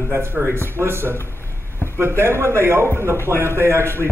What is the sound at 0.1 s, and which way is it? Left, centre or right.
Speech, right.